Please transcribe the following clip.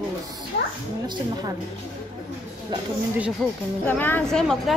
من نفس المحل. لا كان من ديجافو، كان من يا جماعة زي ما طلعت.